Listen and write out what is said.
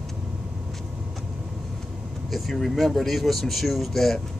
If you remember, these were some shoes that